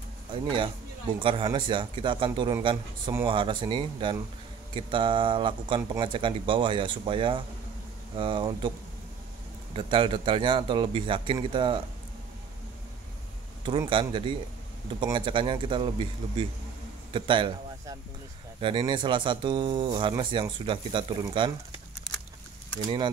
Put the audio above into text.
Ini ya, bongkar harness ya. Kita akan turunkan semua harness ini dan kita lakukan pengecekan di bawah ya, supaya untuk detail-detailnya atau lebih yakin kita turunkan. Jadi untuk pengecekannya kita lebih detail. Dan ini salah satu harness yang sudah kita turunkan. Ini nanti.